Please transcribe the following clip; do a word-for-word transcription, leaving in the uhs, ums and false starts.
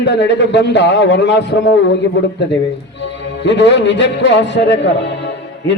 ನಡೆದು ಬಂದ ವರ್ಣಾಶ್ರಮವು ಹೋಗಿಬಿಡುತ್ತದೆ. ಇದು ನಿಜಕ್ಕೂ ಆಶ್ಚರ್ಯಕರ.